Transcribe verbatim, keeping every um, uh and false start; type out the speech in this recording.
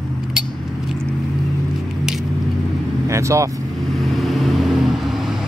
And it's off.